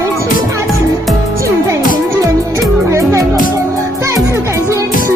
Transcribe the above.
青花瓷，尽在人间中国风。再次感谢。